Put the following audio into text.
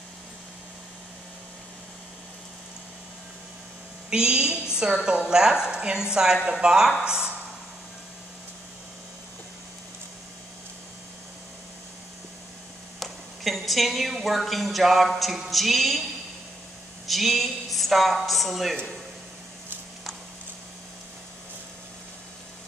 B, circle left inside the box. Continue working jog to G, G, stop, salute.